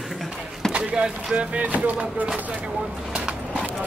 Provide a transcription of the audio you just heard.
Okay, guys, if that van's filled up, go to the second one.